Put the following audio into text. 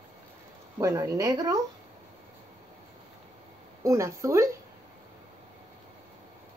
Bueno, el negro, un azul.